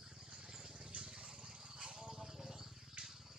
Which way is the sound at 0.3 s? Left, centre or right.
Right.